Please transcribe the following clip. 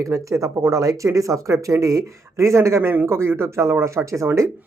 మీకు నచ్చితే తప్పకుండా లైక్ చేయండి, సబ్స్క్రైబ్ చేయండి. రీసెంట్గా మేము ఇంకొక యూట్యూబ్ ఛానల్ కూడా స్టార్ట్ చేసామండి.